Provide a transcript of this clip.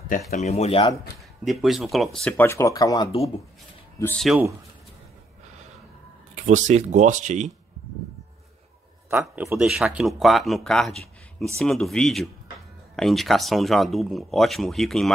A terra tá meio molhada. Depois você pode colocar um adubo do seu que você goste aí, tá? Eu vou deixar aqui no card, em cima do vídeo, a indicação de um adubo ótimo, rico em